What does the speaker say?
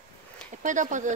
E poi dopo.